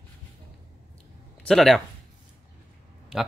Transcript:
Rất là đẹp. Đó.